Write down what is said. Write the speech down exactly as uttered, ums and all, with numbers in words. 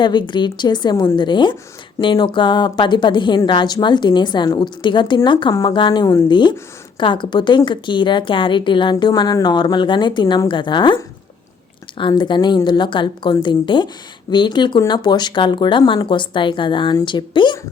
అవి గ్రీట్ చేసే ముందరే నేను ఒక పది పదిహేను రాజ్మాలు తినేసాను. ఉత్తిగా తిన్నా కమ్మగానే ఉంది. కాకపోతే ఇంకా కీరా, క్యారెట్ ఇలాంటివి మనం నార్మల్గానే తినాం కదా, అందుకనే ఇందులో కలుపుకొని తింటే వీటికి ఉన్న పోషకాలు కూడా మనకు వస్తాయి కదా అని చెప్పి.